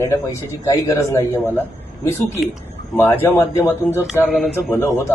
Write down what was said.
पैशाची काही गरज नाहीये मला, मी सुखी आहे. माझ्या माध्यमातून जर चार जणांचं भलं होत.